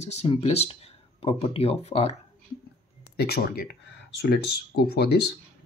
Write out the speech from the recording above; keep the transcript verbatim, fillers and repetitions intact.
The simplest property of our X O R gate. So let's go for this.